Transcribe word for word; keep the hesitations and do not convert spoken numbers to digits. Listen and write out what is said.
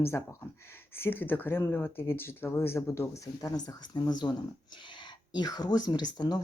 Запахом. Слід відокремлювати від житлової забудови санітарно-захисними зонами. Їх розміри становлять.